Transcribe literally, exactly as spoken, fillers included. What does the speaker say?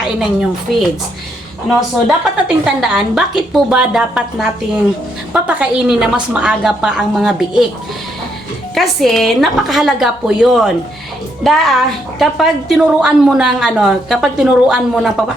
Ng inyong feeds. No, so dapat nating tandaan, bakit po ba dapat nating papakainin na mas maaga pa ang mga biik? Kasi napakahalaga po 'yon. Da, kapag tinuruan mo ng ano, kapag tinuruan mo ng.